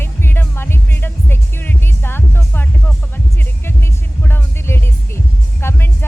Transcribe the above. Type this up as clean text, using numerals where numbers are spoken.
Freedom, money freedom, security, దాంతో పాటుగా ఒక మంచి రికగ్నిషన్ కూడా ఉంది లేడీస్కి. Come and.